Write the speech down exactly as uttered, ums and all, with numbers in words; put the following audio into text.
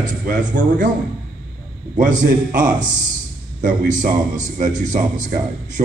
That's, that's where we're going. Was it us that we saw in the, that you saw in the sky?